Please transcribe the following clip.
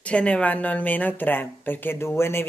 Ce ne vanno almeno tre, perché due ne